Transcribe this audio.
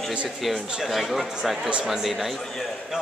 Visit here in Chicago, practice Monday night.